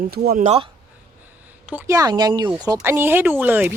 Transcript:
ท่วมเนาะ ทุกอย่างยังอยู่ครบ อันนี้ให้ดูเลย